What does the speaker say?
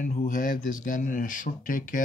Who have this gun should take care.